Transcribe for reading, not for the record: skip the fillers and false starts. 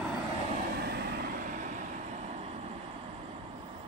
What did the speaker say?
(no speech)